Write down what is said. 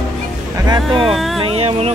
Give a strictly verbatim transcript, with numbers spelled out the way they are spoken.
Akato, naiya mo no.